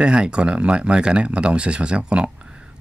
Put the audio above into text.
で、はい、これ、毎回ね、またお見せしますよ。この、